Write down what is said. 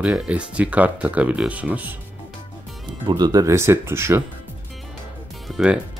Buraya SD kart takabiliyorsunuz. Burada da reset tuşu ve